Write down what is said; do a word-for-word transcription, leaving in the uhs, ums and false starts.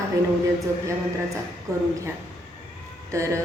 होईना उद्या जप या मंत्राचा करून घ्या. तर.